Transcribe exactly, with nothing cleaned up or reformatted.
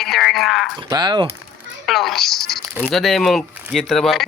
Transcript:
nga Tao. clothes. Unsa day mong gitrabaho?